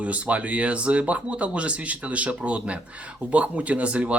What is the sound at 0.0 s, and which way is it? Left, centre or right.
Speech, right.